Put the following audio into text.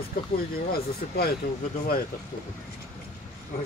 Какой раз засыпает его, выдувает оттуда.